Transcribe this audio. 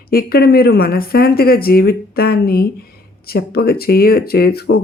ఇక్కడ మీరు మనశ్శాంతిగా జీవితాన్ని చేసుకో.